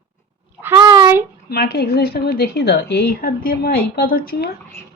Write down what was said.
High. মাকে এক্সারসাইজটা করে দেখিয়ে দাও। এই হাত দিয়ে মা এই পা ধরছি মা।